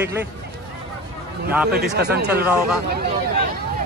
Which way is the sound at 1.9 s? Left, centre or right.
Right.